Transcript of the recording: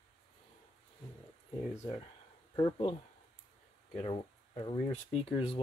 Here's our purple. Get our rear speakers.